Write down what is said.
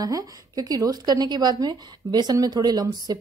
है, क्योंकि रोस्ट करने के बाद में बेसन में थोड़े लम्स से।